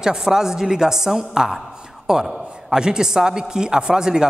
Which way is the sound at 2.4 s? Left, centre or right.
Right.